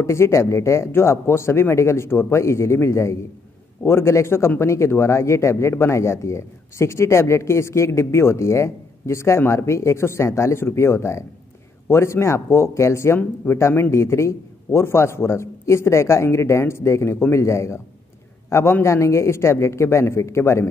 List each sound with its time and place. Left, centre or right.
0.0 s speech: left